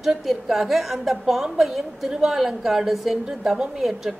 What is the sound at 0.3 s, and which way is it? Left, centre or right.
A woman's voice, centre.